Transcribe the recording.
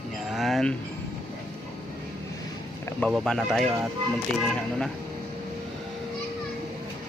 Yan. Bababa na tayo at munting ano na.